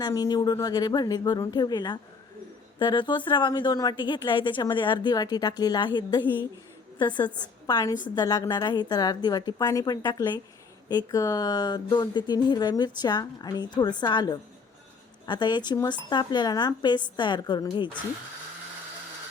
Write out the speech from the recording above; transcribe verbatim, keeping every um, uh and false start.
मी निवडून वगैरे भरणीत भरून ठेवलेला. तर तोच रवा मी दोन वाटी घेतला आहे. त्याच्यामध्ये अर्धी वाटी टाकलेला आहे दही, तसंच पाणीसुद्धा लागणार आहे, तर अर्धी वाटी पाणी पण टाकलं आहे. एक दोन ते तीन हिरव्या मिरच्या आणि थोडंसं आलं. आता याची मस्त आपल्याला ना पेस्ट तयार करून घ्यायची.